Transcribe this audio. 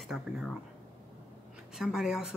Stomping their own. Somebody also.